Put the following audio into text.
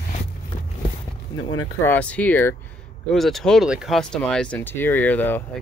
And it went across here. It was a totally customized interior though.